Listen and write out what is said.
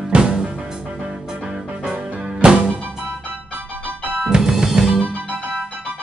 (no speech)